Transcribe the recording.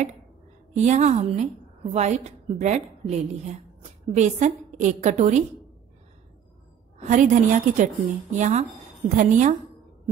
यहाँ हमने white bread ले ली है, बेसन एक कटोरी, हरी धनिया की चटनी, यहाँ धनिया।